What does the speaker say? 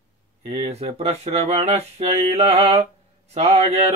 एष प्रस्रवणः शैलः सागर।